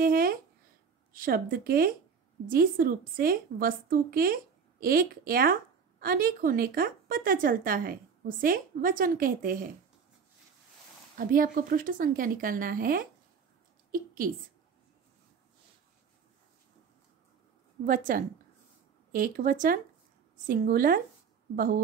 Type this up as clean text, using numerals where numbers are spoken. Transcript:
हैं। शब्द के जिस रूप से वस्तु के एक या अनेक होने का पता चलता है उसे वचन कहते हैं। अभी आपको पृष्ठ संख्या निकालना है 21। वचन, एक वचन सिंगुलर, बहु।